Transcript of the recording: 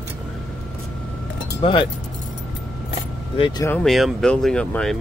But they tell me I'm building up my